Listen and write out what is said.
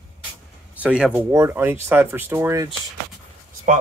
So you have a ward on each side for storage, spot.